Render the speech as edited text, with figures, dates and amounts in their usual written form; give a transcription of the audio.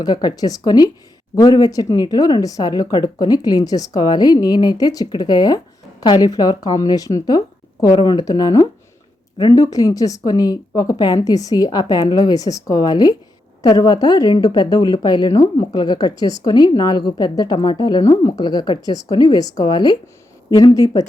Cut చేసుకొని గోరువెచ్చటి నీటిలో 2 సార్లు కడుక్కొని క్లీన్ చేసుకోవాలి. నేనైతే చిక్కుడుకాయ కాలీఫ్లవర్ కాంబినేషన్తో కూర వండుతున్నాను. రెండు క్లీన్ చేసుకొని ఒక ప్యాన్ తీసి ఆ ప్యాన్లో వేసేసుకోవాలి. తరువాత 2 పెద్ద ఉల్లిపాయలను ముక్కలుగా కట్ చేసుకొని 4 పెద్ద టమాటాలను ముక్కలుగా కట్ చేసుకొని వేసుకోవాలి. 8 పచ్చి